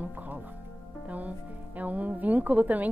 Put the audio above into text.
No colo. Então, é um vínculo também.